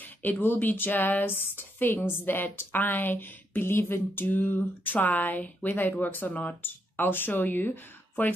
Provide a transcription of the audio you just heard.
It will be just things that I believe in, do, try, whether it works or not. I'll show you. For